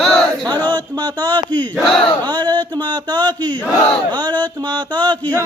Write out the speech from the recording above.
ভারত মাতা কি, ভারত মাতা কি, ভারত মাতা কি।